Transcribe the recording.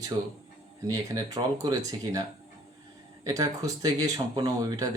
কিছু নিয়ে এখানে ট্রল করেছে কিনা, এটা খুঁজতে গিয়ে সম্পূর্ণ মুভিটা।